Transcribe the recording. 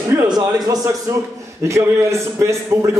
Also Alex, was sagst du? Ich glaube, wir werden es zum besten Publikum.